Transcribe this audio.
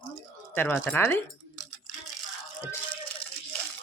తర్వాత నాది.